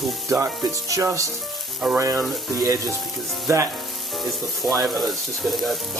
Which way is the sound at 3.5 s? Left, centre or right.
Right.